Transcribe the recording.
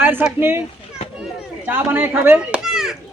চায়ের চাটনি, চা বানিয়ে খাবে।